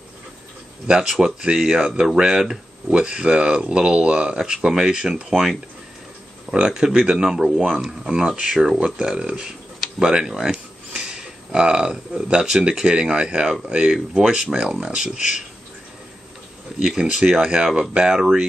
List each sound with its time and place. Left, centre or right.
1.0 s speech: centre
16.8 s speech: centre